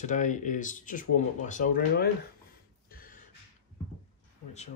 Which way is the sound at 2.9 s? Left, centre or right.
Left.